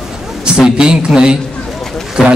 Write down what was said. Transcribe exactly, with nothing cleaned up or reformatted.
Z tej pięknej.